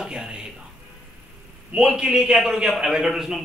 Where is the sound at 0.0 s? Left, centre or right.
Centre.